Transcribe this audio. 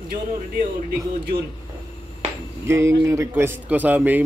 June already go June. Ging request ko sa May.